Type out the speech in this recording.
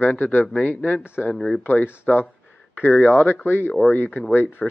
Preventative maintenance and replace stuff periodically, or you can wait for